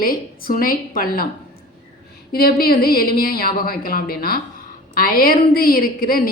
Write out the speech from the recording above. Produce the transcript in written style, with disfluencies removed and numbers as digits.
சுனை பள்ளம். இது எப்படி வந்து எளிமையாக ஞாபகம் வைக்கலாம் அப்படின்னா, அயர்ந்து இருக்கிற.